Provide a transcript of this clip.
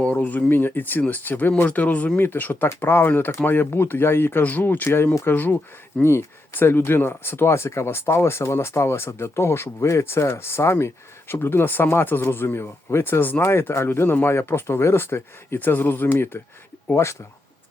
Розуміння і цінності. Ви можете розуміти, що так правильно, так має бути, я їй кажу, чи я йому кажу. Ні, це людина, ситуація, яка у вас сталася, вона сталася для того, щоб ви це самі, щоб людина сама це зрозуміла. Ви це знаєте, а людина має просто вирости і це зрозуміти. Бачите?